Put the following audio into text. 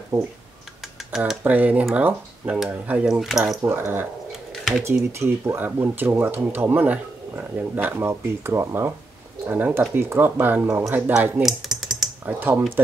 ពួកអាប្រេនេះមកហ្នឹងហើយហើយយើងប្រើពួកអា IGBT ពួកអា4ជ្រុងអាធំធំណាបាទយើងដាក់មក2គ្រាប់មកអាហ្នឹងតែ2គ្រាប់បានហ្មងហើយដែកនេះឲ្យធំតិច។